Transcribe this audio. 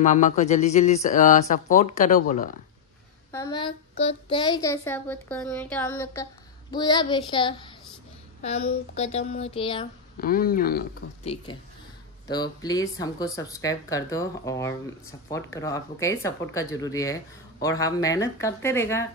मामा को जल्दी जल्दी सपोर्ट करो बोलो। मामा को तेज सपोर्ट करने तो हम लोग का बुरा पैसा हम खत्म हो गया। ठीक है, तो प्लीज़ हमको सब्सक्राइब कर दो और सपोर्ट करो। आपको कहीं सपोर्ट का ज़रूरी है और हम मेहनत करते रहेगा।